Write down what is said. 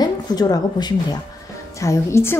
구조라고 보시면 돼요. 자, 여기 2층.